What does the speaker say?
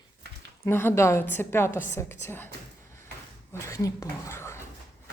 Нагадаю, це п'ята секція. Верхній поверх.